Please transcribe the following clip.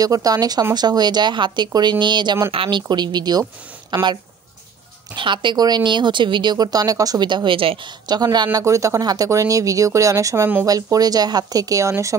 করতে অনেক সমস্যা হয়ে যায় হাতে করে নিয়ে, যেমন আমি করি ভিডিও, আমার হাতে করে নিয়ে হচ্ছে ভিডিও করতে অনেক অসুবিধা হয়ে যায়। যখন রান্না করি তখন হাতে করে নিয়ে ভিডিও করি, অনেক সময় মোবাইল পড়ে যায় হাত থেকে, অনেক সময়।